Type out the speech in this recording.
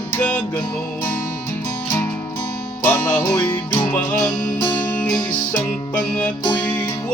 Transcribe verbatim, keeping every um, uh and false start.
Kaganon. Panahoy dumaan, isang pangako'y.